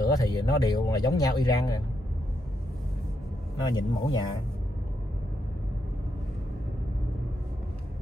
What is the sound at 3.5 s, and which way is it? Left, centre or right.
Speech, centre.